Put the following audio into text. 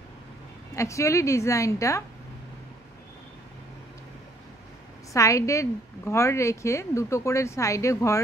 Actually ডিজাইনটা সাইডে ঘর রেখে, দুটো করে সাইডে ঘর।